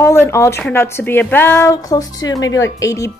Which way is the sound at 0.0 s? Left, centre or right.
Left.